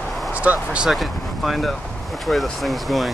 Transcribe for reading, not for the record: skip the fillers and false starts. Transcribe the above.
Stop for a second and find out which way this thing's going.